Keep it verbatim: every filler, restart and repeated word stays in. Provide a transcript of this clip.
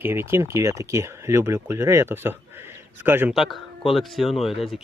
Відтінків. Я такі люблю кольори, я то все, скажімо так, колекціоную. Десь.